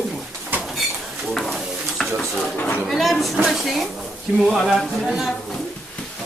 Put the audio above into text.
Sıcak sıcak. Ali abi şuna şeyi. Kim o Alaaddin?